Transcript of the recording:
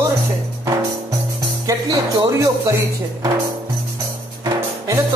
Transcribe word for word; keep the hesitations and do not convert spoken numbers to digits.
છે, કેટલી ચોરીઓ કરી છે, એને તો.